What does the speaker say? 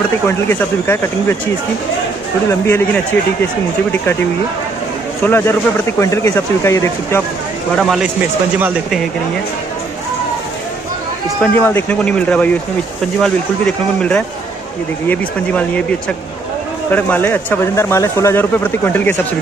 प्रति क्विंटल के हिसाब से बिका है। कटिंग भी अच्छी है इसकी, थोड़ी लंबी है लेकिन अच्छी है, ठीक है। इसकी मूछें भी ठीक काटी हुई है। 16,000 रुपये प्रति क्विंटल के हिसाब से बिका है। ये देख सकते हो आप, बड़ा माल है। इसमें स्पंजी माल देखते हैं कि नहीं है। स्पंजी माल देखने को नहीं मिल रहा है भाई, इसमें स्पंजी माल बिल्कुल भी देखने को नहीं मिल रहा है। ये देखिए, ये भी स्पंजी माल नहीं है, ये भी अच्छा कड़क माल है, अच्छा वजनदार माल है। 16,000 रुपये प्रति क्विंटल के हिसाब से।